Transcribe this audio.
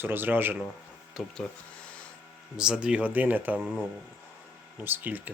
Розряджено. Тобто за 2 години там, ну скільки.